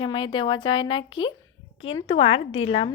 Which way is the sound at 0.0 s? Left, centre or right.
Centre.